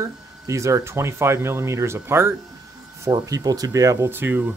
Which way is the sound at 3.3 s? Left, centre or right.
Right.